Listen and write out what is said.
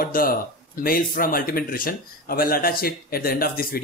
The mail from Ultimate Nutrition. I will attach it at the end of this video.